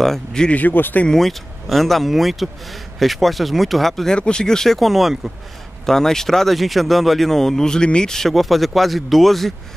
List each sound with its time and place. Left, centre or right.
0.0 s speech: centre
0.6 s a man's voice: left
1.0 s speech: centre
5.9 s speech: centre